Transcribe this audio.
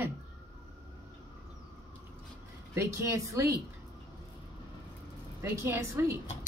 They can't sleep. They can't sleep.